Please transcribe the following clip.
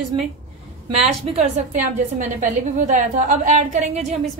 इसमें मैश भी कर सकते हैं आप, जैसे मैंने पहले भी बताया था। अब ऐड करेंगे जी हम इसमें।